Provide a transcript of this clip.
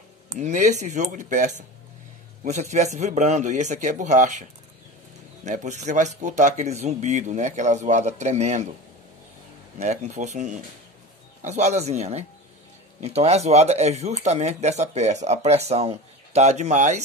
Nesse jogo de peça. Como se estivesse vibrando. E esse aqui é borracha, né? Por isso que você vai escutar aquele zumbido, né? Aquela zoada tremendo, né? Como se fosse uma zoadazinha, né? Então a zoada é justamente dessa peça. A pressão tá demais.